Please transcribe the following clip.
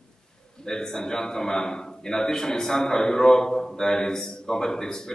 Ladies and gentlemen, in addition, in Central Europe, there is competitive spirit.